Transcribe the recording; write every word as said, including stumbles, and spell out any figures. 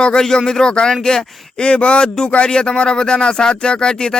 કરજો મિત્રો, કારણ કે એ બધું કાર્ય તમારા બધાના સાથ સહકારથી થાય.